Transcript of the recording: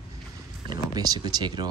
And we'll basically take it all.